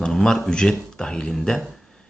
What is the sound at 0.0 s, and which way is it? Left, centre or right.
Speech, centre.